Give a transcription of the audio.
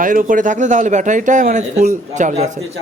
এর উপরে থাকলে তাহলে ব্যাটারিটা মানে ফুল চার্জ আছে।